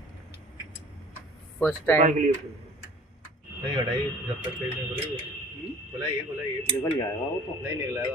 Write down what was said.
First time के लिए नहीं हटाई जब तक नहीं खुलेगी। खुला ये, खुला ये। निकल जाएगा वो तो। नहीं निकलेगा।